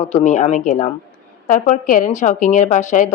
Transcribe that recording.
তুমি, আমি গেলাম। তারপর ক্যারেন শাওকিং এর বাসায়।